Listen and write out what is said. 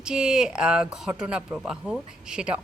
যে ঘটনা প্রবাহ সেটা।